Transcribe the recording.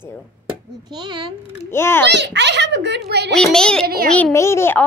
Do. We can. Yeah. Wait, I have a good way to end the We made it. We video. made it.